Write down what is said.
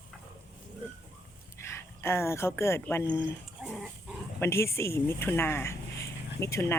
เขาเกิดวันที่ 4 มิถุนา